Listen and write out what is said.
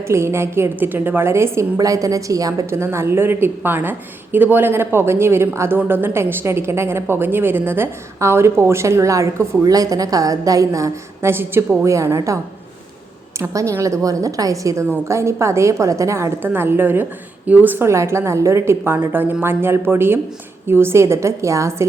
ക്ലീനാക്കി എടുത്തിട്ടുണ്ട്. വളരെ സിമ്പിളായി തന്നെ ചെയ്യാൻ പറ്റുന്ന നല്ലൊരു ടിപ്പാണ്. ഇതുപോലെ ഇങ്ങനെ പുകഞ്ഞ് വരും, അതുകൊണ്ടൊന്നും ടെൻഷൻ അടിക്കേണ്ട. ഇങ്ങനെ പുകഞ്ഞ് വരുന്നത് ആ ഒരു പോർഷനിലുള്ള അഴുക്ക് ഫുള്ളായി തന്നെ ഇതായി നശിച്ചു പോവുകയാണ് കേട്ടോ. അപ്പോൾ നിങ്ങളിതുപോലെ ഒന്ന് ട്രൈ ചെയ്ത് നോക്കുക. ഇനിയിപ്പോൾ അതേപോലെ തന്നെ അടുത്ത നല്ലൊരു യൂസ്ഫുൾ ആയിട്ടുള്ള നല്ലൊരു ടിപ്പാണ് കേട്ടോ. മഞ്ഞൾപ്പൊടിയും യൂസ് ചെയ്തിട്ട് ഗ്യാസിൽ